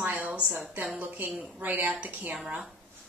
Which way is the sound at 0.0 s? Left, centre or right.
Right.